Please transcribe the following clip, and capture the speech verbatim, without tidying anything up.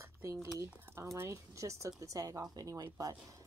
thingy. Um, I just took the tag off anyway, but